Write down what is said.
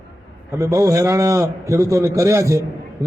અમે બહુ હેરાન ખેડૂતોને કર્યા છે.